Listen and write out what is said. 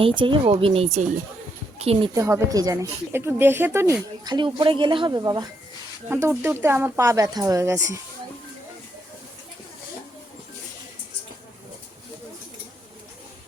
नहीं चाहिए, वो भी नहीं चाहिए। কি নিতে হবে কে জানে, একটু দেখে তো নি, খালি উপরে গেলে হবে বাবা। আমার তো উঠতে উঠতে আমার পা ব্যথা হয়ে গেছে।